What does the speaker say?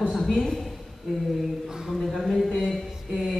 Cosas bien, donde realmente.